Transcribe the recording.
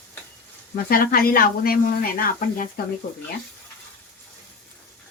मसाला खाली लागू नये म्हणून आहे ना आपण गॅस कमी करूया.